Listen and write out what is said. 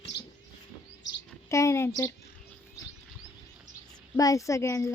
काय नाही तर बाय सगळ्यांना.